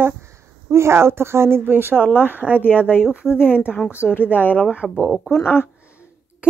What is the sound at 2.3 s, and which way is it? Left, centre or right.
Speech, right.